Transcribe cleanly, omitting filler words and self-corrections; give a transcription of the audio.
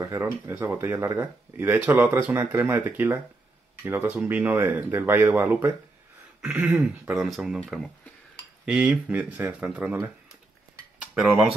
Trajeron esa botella larga. Y de hecho la otra es una crema de tequila. Y la otra es un vino del Valle de Guadalupe. Perdón, ese mundo enfermo. Y se ya está entrándole. Pero vamos.